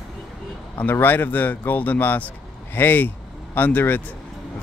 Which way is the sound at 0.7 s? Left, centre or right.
Left.